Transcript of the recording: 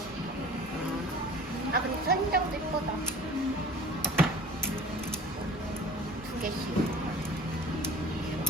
아, 근데 선인장도 이쁘다. 두 개씩.